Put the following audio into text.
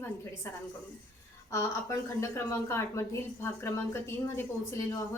वानखेडे सरांकडून. आपण खंड क्रमांक 8मधील भाग क्रमांक 3मध्ये पोहोचलेलो आहोत.